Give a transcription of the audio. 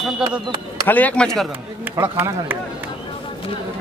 कर दो, खाली एक मैच कर दो, थोड़ा खाना खाने।